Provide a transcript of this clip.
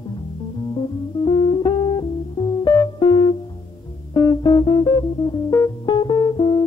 (no speech)